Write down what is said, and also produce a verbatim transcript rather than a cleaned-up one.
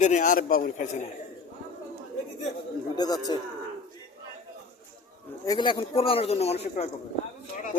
আর বাবুর খাইছে না, দুইটা যাচ্ছে। এগুলো এখন কোরবানোর জন্য মানুষের ক্রয় করবে।